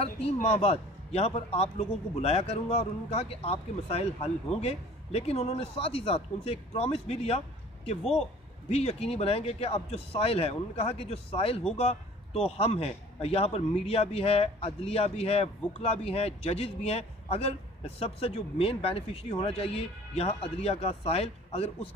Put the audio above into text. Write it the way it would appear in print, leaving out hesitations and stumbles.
हर 3 माह बाद यहाँ पर आप लोगों को बुलाया करूँगा। और उन्होंने कहा कि आपके मसाइल हल होंगे, लेकिन उन्होंने साथ ही साथ उनसे एक प्रॉमिस भी लिया कि वो भी यकीनी बनाएंगे कि अब जो साइल है, उन्होंने कहा कि जो साइल होगा तो हम हैं, यहाँ पर मीडिया भी है, अदलिया भी है, वकला भी हैं, जजेस भी हैं। अगर सबसे जो मेन बेनिफिशरी होना चाहिए यहाँ अदलिया का साइल, अगर उस।